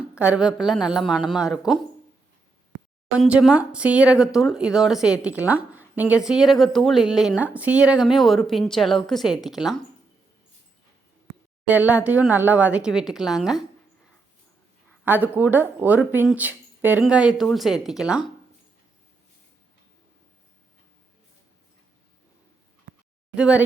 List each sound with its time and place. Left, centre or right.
0.0 s speech: centre
2.7 s a sound: right
3.2 s speech: centre
11.7 s speech: centre
15.0 s speech: centre
23.3 s speech: centre